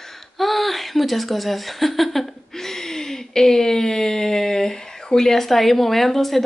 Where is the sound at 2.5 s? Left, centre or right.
Centre.